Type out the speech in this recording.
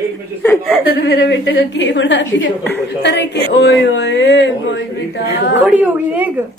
तो मेरे बेटे का केक बना दिया। अरे के ओए ओए बोई बेटा। खड़ी होगी देख।